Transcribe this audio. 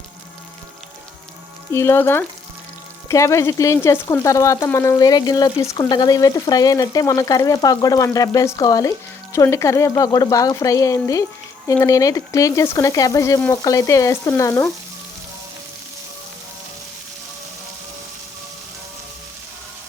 ఈలోగా cabbage clean చేసుకున్న తర్వాత మనం వేరే గిన్నెలో తీసుకుంటాం కదా, ఇవైతే ఫ్రై అయినట్టే. మనం కరివేపాకు కూడా మనం రెబ్బేసుకోవాలి. చూడండి, కరివేపాకు కూడా బాగా ఫ్రై అయింది. ఇంకా నేనైతే క్లీన్ చేసుకున్న క్యాబేజీ ముక్కలు అయితే వేస్తున్నాను.